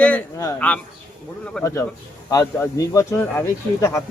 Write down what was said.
হ্যাঁ। বলুন আবার। আচ্ছা, আর নির্বাচনের আগে কি এটা হাতি?